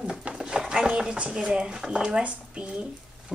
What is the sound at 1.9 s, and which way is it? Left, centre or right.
Speech, right.